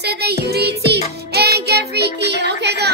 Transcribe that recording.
To the UDT and get freaky. Okay, the